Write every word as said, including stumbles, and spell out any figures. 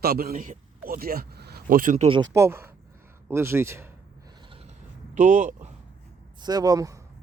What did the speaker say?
Табельний. От я. Ось він теж впав, лежить. То це вам.